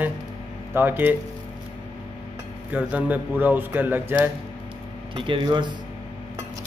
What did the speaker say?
ताकि गर्दन में पूरा उसका लग जाए। ठीक है व्यूअर्स।